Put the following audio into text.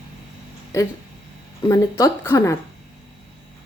মানে তৎক্ষণাৎ।